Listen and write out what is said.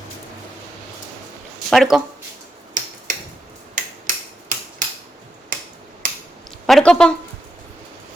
పడుకో, పడుకోపో.